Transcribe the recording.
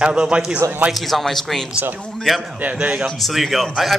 Although Mikey's on my screen, so. Yep. Yeah, there you go. So there you go.